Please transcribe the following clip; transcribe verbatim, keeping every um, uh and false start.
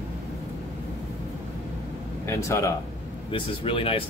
And ta-da. This is really nice.